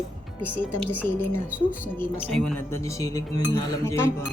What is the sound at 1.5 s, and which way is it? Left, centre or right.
Speech, centre.